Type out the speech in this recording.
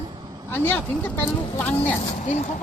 อันเนี้ยถึงจะเป็นลูกลังเนี่ยดินเขา